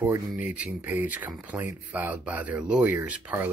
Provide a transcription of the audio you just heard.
418-page complaint filed by their lawyers, Parler.